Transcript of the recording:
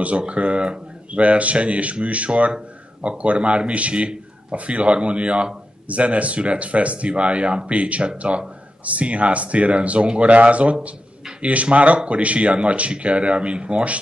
Azok verseny és műsor, akkor már Misi a Filharmónia Zeneszüret Fesztiválján Pécsett a Színház téren zongorázott, és már akkor is ilyen nagy sikerrel, mint most.